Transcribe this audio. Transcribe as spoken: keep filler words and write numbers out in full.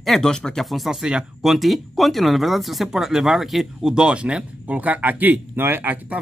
É dois para que a função seja contínua. Na verdade, se você levar aqui o dois, né? Colocar aqui, não é? Aqui tá.